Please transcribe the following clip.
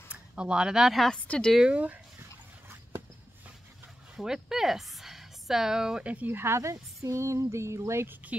A lot of that has to do with this. So if you haven't seen the Lake